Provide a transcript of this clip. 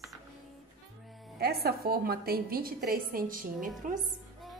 Essa forma tem 23 centímetros.